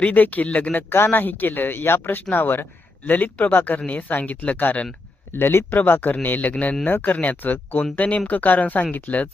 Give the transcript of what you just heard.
तरी देखील लग्न का नाही केलं या प्रश्नावर ललित प्रभाकरने सांगितलं कारण. ललित प्रभाकरने लग्न न करण्याचं कोणतं नेमकं कारण सांगितलं?